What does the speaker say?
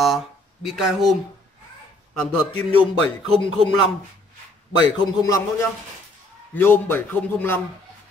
BK Home làm từ hợp kim nhôm 7005, 7005 các nhá. Nhôm 7005.